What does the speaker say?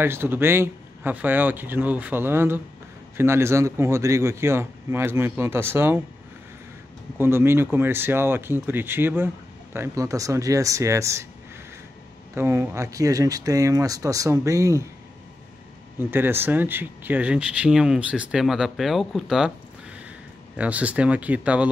Tarde, tudo bem? Rafael aqui de novo falando, finalizando com o Rodrigo aqui, ó, mais uma implantação, um condomínio comercial aqui em Curitiba, tá? Implantação de ISS. Então aqui a gente tem uma situação bem interessante, que a gente tinha um sistema da Pelco, tá? É um sistema que estava